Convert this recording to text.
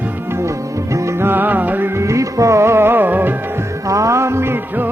মদিনারি পথ আমি।